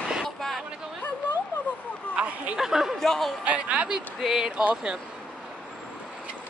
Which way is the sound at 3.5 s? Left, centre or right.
Right.